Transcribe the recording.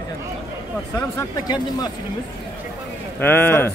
Bak sarımsak da kendi mahsulümüz. He.